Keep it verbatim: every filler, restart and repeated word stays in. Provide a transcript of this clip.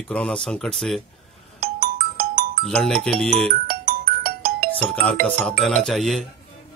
Corona संकट से लड़ने के लिए सरकार का साथ देना चाहिए।